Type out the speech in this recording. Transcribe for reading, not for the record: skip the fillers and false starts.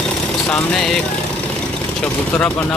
सामने एक चबूतरा बना।